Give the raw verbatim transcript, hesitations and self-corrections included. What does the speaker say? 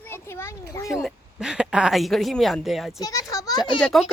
대왕입니다. 힘내. 아, 이걸 힘이 안 돼야지. 제가 저번에 자, 이제 꺾.